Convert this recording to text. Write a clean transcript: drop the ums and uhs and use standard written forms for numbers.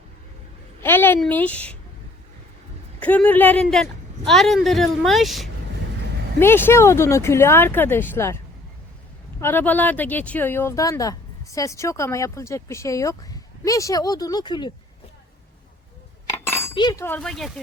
Elenmiş, kömürlerinden arındırılmış meşe odunu külü arkadaşlar. Arabalar da geçiyor yoldan da. Ses çok ama yapılacak bir şey yok. Meşe odunu külü. Bir torba getir.